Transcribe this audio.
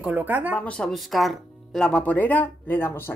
Colocada, vamos a buscar la vaporera, le damos